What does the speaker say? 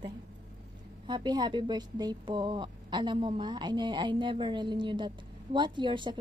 Happy, happy birthday po. Alam mo, Ma, I never really knew that what your